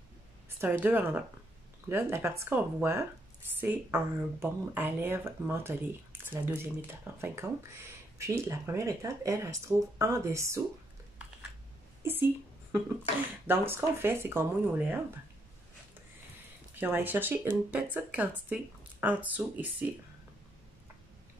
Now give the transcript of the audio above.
C'est un 2 en 1. Là, la partie qu'on voit, c'est un baume à lèvres mentholé. C'est la deuxième étape en fin de compte. Puis la première étape, elle, elle se trouve en dessous, ici. Donc, ce qu'on fait, c'est qu'on mouille nos lèvres. Puis on va aller chercher une petite quantité en dessous ici.